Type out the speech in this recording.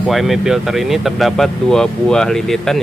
Aqua filter ini terdapat dua buah lilitan.